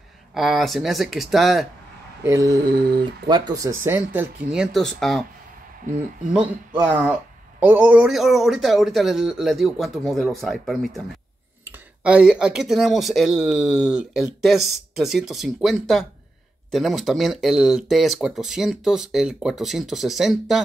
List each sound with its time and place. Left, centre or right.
0.3 s speech: centre
2.2 s speech: centre
5.9 s speech: right
6.3 s speech: centre